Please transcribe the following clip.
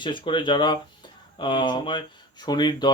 বিশেষ করে যারা সময় শনির।